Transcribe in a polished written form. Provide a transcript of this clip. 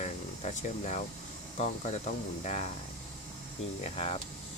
ถ้าเชื่อมแล้วกล้องก็จะต้องหมุนได้ นี่นะครับ